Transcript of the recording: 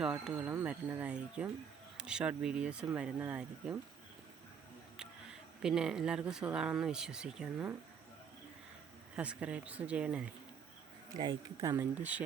ഷോർട്ടുകളും വരുന്നതായിരിക്കും, ഷോർട്ട് വീഡിയോസും വരുന്നതായിരിക്കും. പിന്നെ എല്ലാവർക്കും സുഖമാണെന്ന് വിശ്വസിക്കുന്നു. സബ്സ്ക്രൈബ്സ് ചെയ്യണേ, like, comment, share.